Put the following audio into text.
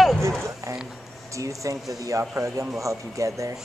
And do you think that the art program will help you get there?